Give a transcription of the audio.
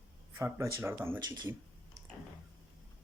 Farklı açılardan da çekeyim.